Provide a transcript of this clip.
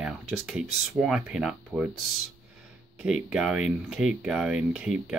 Just keep swiping upwards. Keep going, keep going, keep going.